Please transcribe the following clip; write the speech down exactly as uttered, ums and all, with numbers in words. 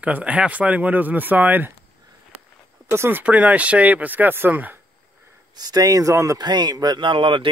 Got half sliding windows on the side. This one's pretty nice shape. It's got some stains on the paint, but not a lot of damage.